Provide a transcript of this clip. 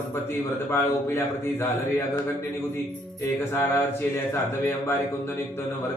संपत्ती व्रतपाळ ओपिल्या प्रती झालरी अग्रगण्य निगुती. एक सारा अर्चेल्या चांदवे अंबारी कुंदनयुक्त नवर.